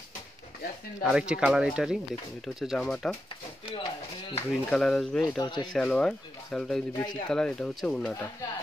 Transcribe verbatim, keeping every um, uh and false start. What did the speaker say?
আরেকটি কালার এটারই, দেখুন এটা হচ্ছে জামাটা, গ্রিন কালার আসবে। এটা হচ্ছে সালোয়ার, সালোয়ারটা কিন্তু বিস্কিট কালার। এটা হচ্ছে ওড়নাটা।